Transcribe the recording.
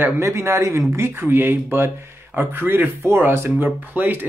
That maybe not even we create, but are created for us, and we're placed